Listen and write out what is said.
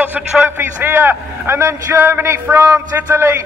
Lots of trophies here, and then Germany, France, Italy.